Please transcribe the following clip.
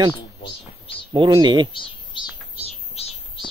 모루니.